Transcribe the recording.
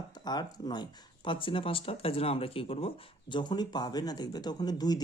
8, 9, পাচ্ছি না 5টা। তাই জন্য আমরা কী করব, যখনই পাবে না দেখবে তখনই 2।